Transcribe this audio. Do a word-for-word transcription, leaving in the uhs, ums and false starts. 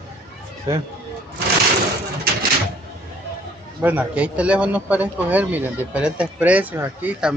Sí. Bueno, aquí hay teléfonos para escoger, miren, diferentes precios aquí también.